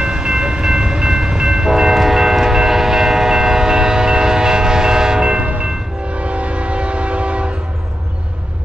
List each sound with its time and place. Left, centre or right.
0.0 s train: centre